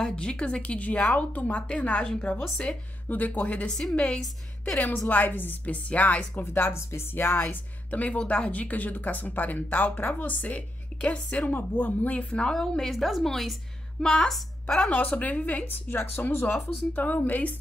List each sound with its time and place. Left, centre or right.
0.0 s a woman's voice: centre
3.1 s speech: left
3.6 s a woman's voice: centre
3.9 s a woman's voice: left
6.4 s speech: left
7.9 s a woman's voice: left
12.3 s a woman's voice: centre
12.5 s a woman's voice: centre
14.9 s speech: left
16.0 s speech: left